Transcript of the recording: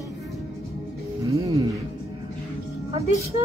Habis.